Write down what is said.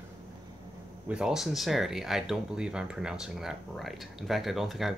With all sincerity, I don't believe I'm pronouncing that right. In fact, I don't think I've